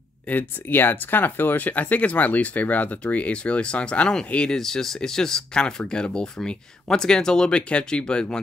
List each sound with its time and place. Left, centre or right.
0.3 s speech: left; by 4.6 s centre
4.6 s speech: centre